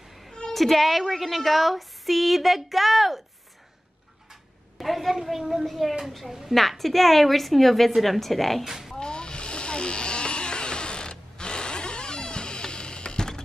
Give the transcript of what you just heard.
Today we're gonna go see the goats. Are we gonna bring them here and try? Not today. We're just gonna go visit them today.